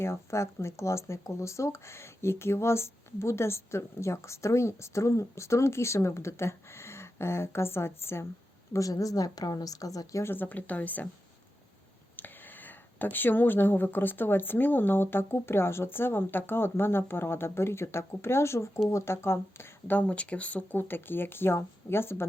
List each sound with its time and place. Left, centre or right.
0.0 s speech: left
8.7 s speech: left
10.2 s a woman's voice: left
12.1 s speech: left